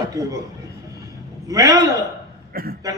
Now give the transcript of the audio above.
बघ, मिळालं.